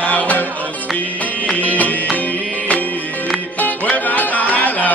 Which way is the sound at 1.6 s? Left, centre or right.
Left.